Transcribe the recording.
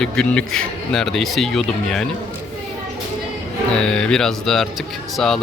Günlük neredeyse yiyordum yani. Biraz da artık sağlığı.